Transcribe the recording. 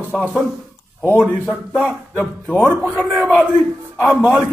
शासन हो नहीं सकता। जब चोर पकड़ने के बाद भी आप माल।